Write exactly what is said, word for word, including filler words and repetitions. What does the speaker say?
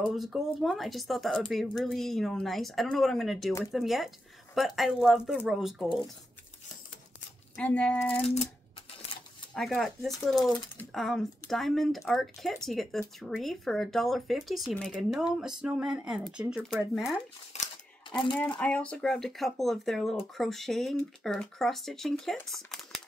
Rose gold one. I just thought that would be really, you know, nice. I don't know what I'm gonna do with them yet, but I love the rose gold. And then I got this little um, diamond art kit. So you get the three for a dollar fifty. So you make a gnome, a snowman, and a gingerbread man. And then I also grabbed a couple of their little crocheting or cross-stitching kits.